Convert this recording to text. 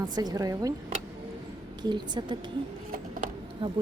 Гривень. Кільця такі. Або